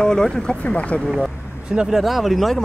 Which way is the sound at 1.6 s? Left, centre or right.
Centre.